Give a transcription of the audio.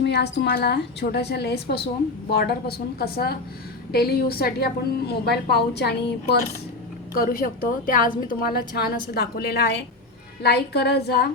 मी आज तुम्हाला छोट्याशा लेसपासून, बॉर्डरपासून कसं डेली यूजसाठी आपण मोबाईल पाऊच आणि पर्स करू शकतो, ते आज मी तुम्हाला छान असं दाखवलेलं आहे. लाईक करत जा.